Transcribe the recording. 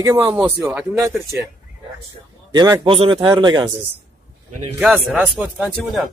Nega muammosi yo'q? Akkumulyatorchi? Yaxshi. Demak, bozorga tayyorlagansiz. Gaz расход qancha bo'lyapti?